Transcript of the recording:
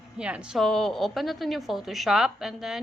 Yan. So, open natin yung Photoshop and then